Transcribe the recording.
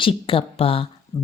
ಚಿಕ್ಕಪ್ಪ.